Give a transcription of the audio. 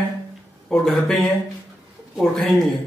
और घर पे ही है और कहीं नहीं है।